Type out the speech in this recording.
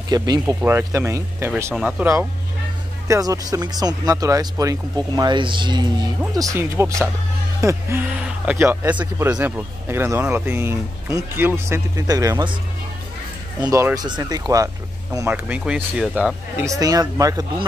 Que é bem popular aqui também. Tem a versão natural. Tem as outras também que são naturais, porém com um pouco mais de, vamos dizer assim, de bobiçada. Aqui, ó, essa aqui, por exemplo, é grandona, ela tem 1 kg 130 gramas, $1,64. É uma marca bem conhecida, tá? Eles têm a marca do